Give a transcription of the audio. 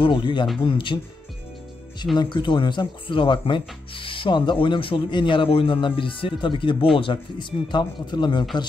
Zor oluyor. Yani bunun için şimdiden kötü oynuyorsam kusura bakmayın. Şu anda oynamış olduğum en iyi araba oyunlarından birisi de tabii ki de bu olacaktır. İsmini tam hatırlamıyorum.